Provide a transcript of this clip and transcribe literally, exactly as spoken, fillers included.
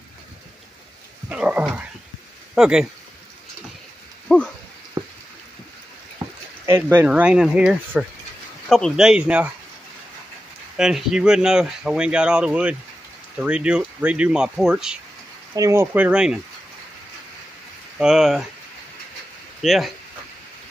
Okay. Whew. It's been raining here for a couple of days now. And you wouldn't know, I went and got all the wood to redo, redo my porch, and it won't quit raining. Uh, yeah.